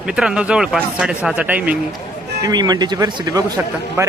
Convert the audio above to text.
मित्रांनो, जवळपास 6:30चा टायमिंग आहे. तुम्ही मंडीची परिस्थिती बघू शकता. बऱ्याच.